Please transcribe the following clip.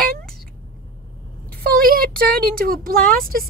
And Folly had turned into a blastocyst.